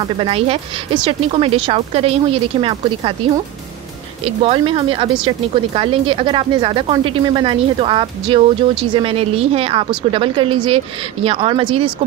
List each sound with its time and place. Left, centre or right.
0.0 s speech: right